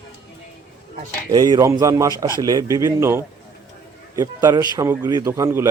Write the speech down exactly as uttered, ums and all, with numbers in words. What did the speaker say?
এই রমজান মাস আসলে বিভিন্ন ইফতারের সামগ্রী দোকানগুলো।